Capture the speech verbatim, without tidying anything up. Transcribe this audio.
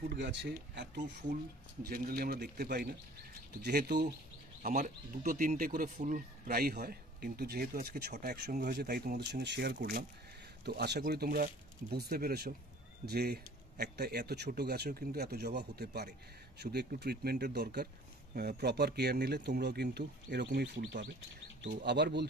Foot গাছে এত ফুল generally আমরা দেখতে পাই না। তো যেহেতু আমার দুটো তিনটে করে ফুল প্রায়ই হয়, কিন্তু যেহেতু আজকে ছটা একসঙ্গে হয়েছে তাই তোমাদের সঙ্গে শেয়ার করলাম। তো আশা করি তোমরা বুঝতে পেরেছো যে একটা এত ছোট গাছেও কিন্তু এত জবা হতে পারে, শুধু একটু ট্রিটমেন্টের দরকার, প্রপার কেয়ার নিলে তোমরাও কিন্তু এরকমই ফুল পাবে। তো আবার বলছি।